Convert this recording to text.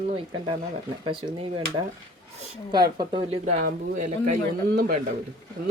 ഒഴിക്കണ്ടെന്നാ പറഞ്ഞത്. പശു നെയ്യ് വേണ്ട, കറുപ്പത്തോല്, ഗ്രാമ്പു, ഏലക്കായ ഒന്നും വേണ്ട പോലും. ഒന്നും.